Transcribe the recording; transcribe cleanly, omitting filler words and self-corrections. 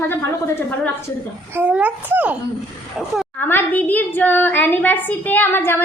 ভালো করেছে, ভালো লাগছে এটা। ভালো লাগছে। আমার দিদির অ্যানিভার্সারিতে আমার জামাই।